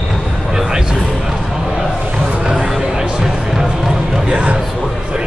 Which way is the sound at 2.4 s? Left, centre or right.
Right.